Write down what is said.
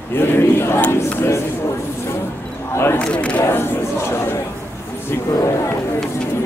Եւ մի տանիս մեզ ի փորձութիւն, այլ փրկեա զմեզ ի չարէ։ Զի քո է արքայութիւնն։